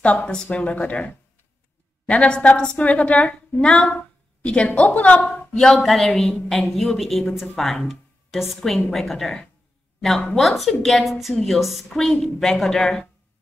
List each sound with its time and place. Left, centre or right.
0.0 s a woman's voice: left
5.5 s a woman's voice: centre